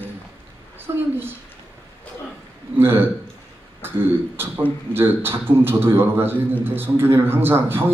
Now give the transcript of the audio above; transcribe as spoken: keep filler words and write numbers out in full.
송영규 씨. 네, 그 첫 번 이제 작품 저도 여러 가지 했는데 성균이는 항상 형.